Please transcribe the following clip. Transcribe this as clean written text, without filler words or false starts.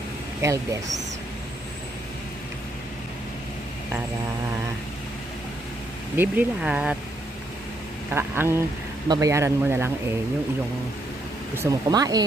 Eldest. Para libre lahat. Ang babayaran mo na lang eh yung iyong gusto mo kumain.